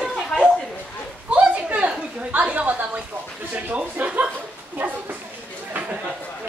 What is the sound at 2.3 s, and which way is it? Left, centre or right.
Speech, right.